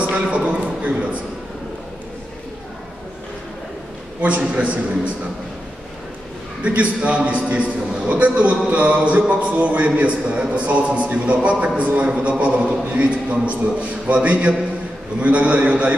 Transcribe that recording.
Стали фотографы появляться. Очень красивые места. Дагестан, естественно. Вот это вот уже попсовое место. Это Салтинский водопад, так называемый водопад. Вы тут не видите, потому что воды нет. Но иногда ее дают.